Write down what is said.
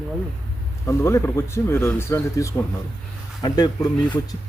అందువల్ల ఇక్కడికి వచ్చి మీరు విశ్రాంతి తీసుకుంటున్నారు. అంటే ఇప్పుడు మీకు వచ్చి